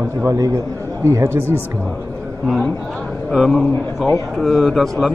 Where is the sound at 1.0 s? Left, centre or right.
Right.